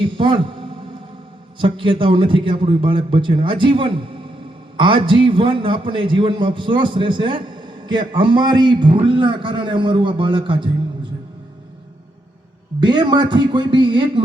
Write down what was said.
પણ શક્યતાઓ નથી કે આપણું બાળક બચે. ને આજીવન આજીવન આપણે જીવનમાં અફસોસ રહેશે કે અમારી ભૂલના કારણે અમારું આ બાળક આ જન્મ્યું છે. બેમાંથી કોઈ બી એક.